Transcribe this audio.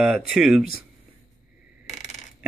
tubes.